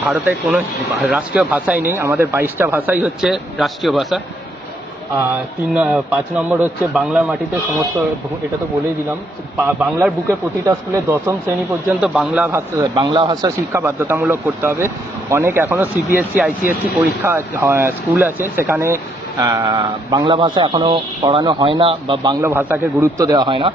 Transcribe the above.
ভারতে কোনো রাষ্ট্রীয় ভাষাই নেই, আমাদের 22টা ভাষাই হচ্ছে রাষ্ট্রীয় ভাষা। আর 5 নম্বর হচ্ছে বাংলার মাটিতে সমস্ত, এটা তো বলেই দিলাম, বাংলার বুকে প্রতিটা স্কুলে দশম শ্রেণী পর্যন্ত বাংলা ভাষা শিক্ষা বাধ্যতামূলক করতে হবে। অনেক এখনও সিবিএসসি, আইসিএসসি পরীক্ষা স্কুল আছে, সেখানে বাংলা ভাষা এখনও পড়ানো হয় না বা বাংলা ভাষাকে গুরুত্ব দেওয়া হয় না।